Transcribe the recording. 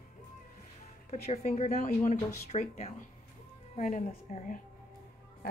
Put your finger down. You want to go straight down, right in this area.